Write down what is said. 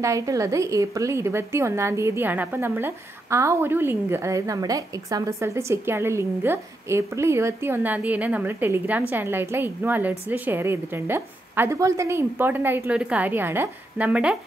ഉണ്ടായിട്ടുള്ളത് ഏപ്രിൽ 21-ാം തീയതിയാണ്. അപ്പം നമ്മൾ ആ ഒരു ലിങ്ക്, അതായത് നമ്മുടെ exam result check ചെയ്യാനുള്ള ലിങ്ക് ഏപ്രിൽ 21-ാം തീയതി തന്നെ നമ്മൾ ടെലിഗ്രാം ചാനലായിട്ടുള്ള ഇഗ്നോ അലേർട്സിൽ ഷെയർ ചെയ്തിട്ടുണ്ട്. അതുപോലെ തന്നെ ഇമ്പോർട്ടന്റ് ആയിട്ടുള്ള ഒരു കാര്യമാണ് നമ്മുടെ